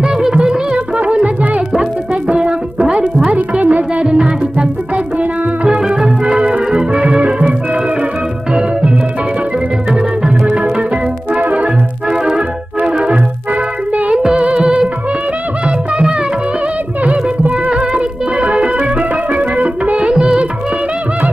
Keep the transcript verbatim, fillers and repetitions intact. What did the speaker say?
कहीं दुनिया को हो न जाए शक सजना, भर भर के नजर ना ही तक सजना। मैंने छेड़े हैं तराने तेरे प्यार के, मैंने छेड़े हैं।